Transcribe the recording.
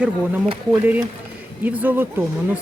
Червоному кольорі і в золотому. Ну,